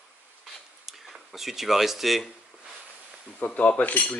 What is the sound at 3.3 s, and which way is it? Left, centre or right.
Speech, left.